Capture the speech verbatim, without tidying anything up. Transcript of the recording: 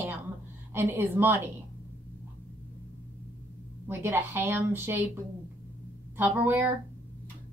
Ham and is money. Like get a ham-shaped Tupperware.